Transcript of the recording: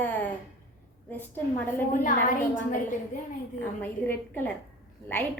Western மாடலில். Orange மாதிரி தெரியுது, ஆனால் இது ஆமாம், இது red colour light.